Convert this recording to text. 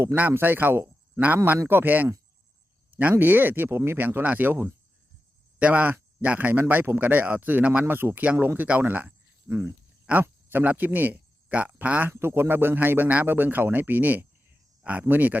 บน้ำใส่ข้าว น้ำมันก็แพง ยังดีที่ผมมีแผงโซลาร์เซลล์พุ้น แต่ว่าอยากให้มันไว ผมก็ได้เอาซื้อน้ำมันมาสูบเคียงลงคือเก่านั่นล่ะ เอา สำหรับคลิปนี้กะพาทุกคนมาเบิ่งไฮ่เบิ่งนา มาเบิ่งข้าวในปีนี้ มื้อนี้ก็